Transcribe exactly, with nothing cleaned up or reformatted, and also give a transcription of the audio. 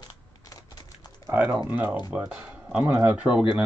I don't know, but I'm gonna have trouble getting